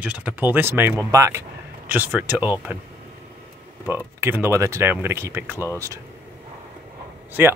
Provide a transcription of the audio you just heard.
You just have to pull this main one back just for it to open. But given the weather today, I'm going to keep it closed. So yeah,